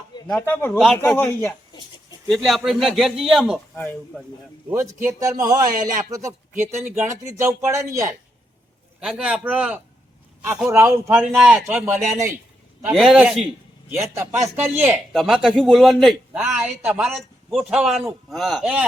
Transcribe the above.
નતા પણ રોજ કા હોય યાર. એટલે આપણે એમના ઘેર જઈએ આમ. હા, એવું કરીએ. રોજ ખેતરમાં હોય એટલે આપણે તો ખેતરની ગણતરી જ જવું પડે ને યાર, કારણ કે આપણે આખો રાઉન્ડ ફરીને આયા તોય મળ્યા નહીં. તો આપણે ઘેર હશી. ઘેર તપાસ કરીએ. તમારે કશું બોલવાનું નહીં. ના, એ તમારે જ ગોઠવવાનું. હા. એ.